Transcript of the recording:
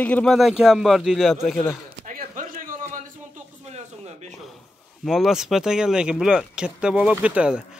20 dan kam bor deyilyapti akalar. Agar bir joyga olaman desa 19 million so'mdan 5 oy. Mollar sifat ekan, lekin bular katta bola bo'lib ketadi.